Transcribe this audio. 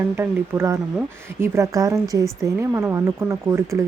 అంటండి పురాణము. ఈ ప్రకారం చేస్తేనే మనం అనుకున్న కోరికలు.